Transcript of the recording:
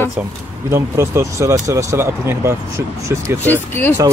Lecą. Idą prosto, strzela, strzela, strzela, a później chyba wszystkie te Wszystkie. Cały.